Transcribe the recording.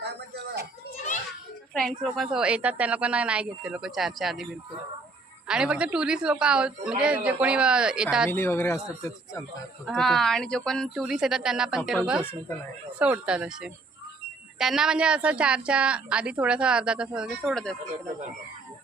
Friends लोक येतात, त्या लोकांना नाही घेत ते लोक 4च्या आधी बिलकुल. आणि फक्त टुरिस्ट लोक आहोत, म्हणजे जे कोणी येतात. फॅमिली वगैरे असतात ते चालतात फक्त. हा, आणि जे कोण टुरिस्ट येतात त्यांना पण ते लोक असेल तर नाही. सोडतात असे. त्यांना म्हणजे असं 4च्या आधी थोडासा अर्धा तास वगैरे सोडत असते कदाचित.